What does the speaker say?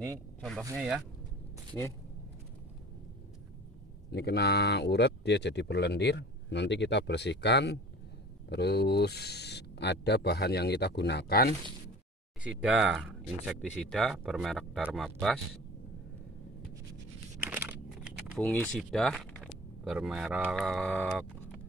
Ini contohnya ya. Ini kena uret, dia jadi berlendir. Nanti kita bersihkan. Terus ada bahan yang kita gunakan, insektisida bermerek Dharmabas, fungisida bermerek